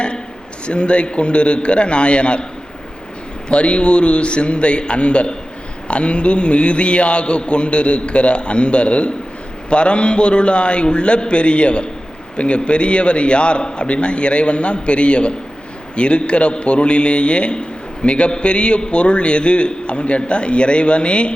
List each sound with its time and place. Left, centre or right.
0.6 s a man's voice: left
3.5 s a man's voice: left